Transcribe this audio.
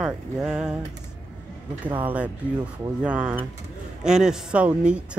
Yes. Look at all that beautiful yarn. And it's so neat to